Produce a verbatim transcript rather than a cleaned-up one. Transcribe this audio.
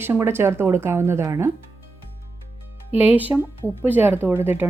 ലേശം കൂടെ ചേർത്ത് കൊടുക്കാവുന്നതാണ്. ലേശം ഉപ്പ് ചേർത്ത് കൊടുത്തിട്ടുണ്ട്.